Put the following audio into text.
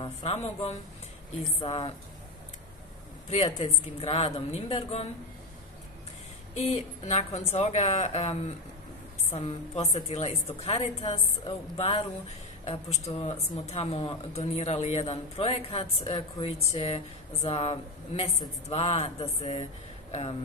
Framogom i sa prijateljskim gradom Nimbergom. I nakon toga sam posetila isto Caritas u Baru, pošto smo tamo donirali jedan projekat koji će za mesec, dva da se